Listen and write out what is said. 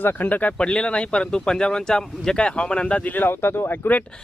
खंड काय पडलेला नाही, परंतु पंजाबरावांचा जे काय हवामान अंदाज दिलेला होता तो ॲक्युरेट.